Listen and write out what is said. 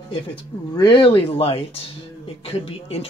If it's really light, it could be